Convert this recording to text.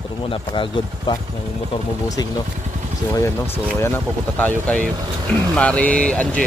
Motor mo, napaka-good pa ng motor mo, busing, no. So ayan, no. So ayan na, pupunta tayo kay Mari Angie.